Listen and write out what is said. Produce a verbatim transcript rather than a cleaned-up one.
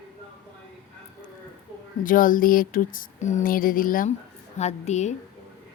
জল দিয়ে একটু নেড়ে দিলাম হাত দিয়ে।